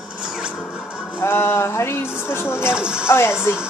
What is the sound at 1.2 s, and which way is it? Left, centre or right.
Speech, left.